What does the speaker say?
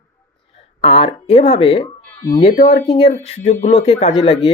আর এভাবে নেটওয়ার্কিংয়ের সুযোগগুলোকে কাজে লাগিয়ে।